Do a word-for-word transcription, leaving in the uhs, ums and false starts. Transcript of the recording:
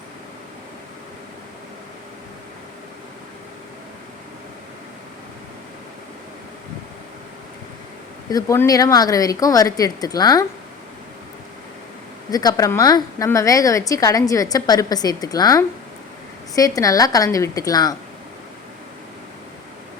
இது பொன்னிறம் ஆகிற வரைக்கும் வறுத்து எடுத்துக்கலாம். இதுக்கப்புறமா நம்ம வேக வச்சு கடைஞ்சி வச்ச பருப்பை சேர்த்துக்கலாம். சேர்த்து நல்லா கலந்து விட்டுக்கலாம்.